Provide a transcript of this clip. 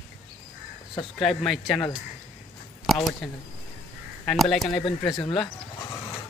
Subscribe my channel, our channel, and bell आइकनलाई पनि press गर्नु ल।